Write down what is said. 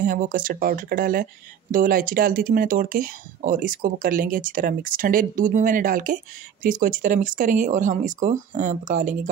है वो custard powder का डाला है, 2 इलायची डाल दी थी मैंने तोड़ के, और इसको वो कर लेंगे अच्छी तरह मिक्स। ठंडे दूध में मैंने डाल के फिर इसको अच्छी तरह मिक्स करेंगे और हम इसको पका लेंगे।